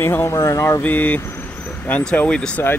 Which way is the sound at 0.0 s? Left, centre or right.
Left.